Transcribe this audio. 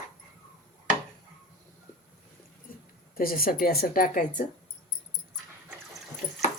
त्याच्यासाठी असं टाकायचं.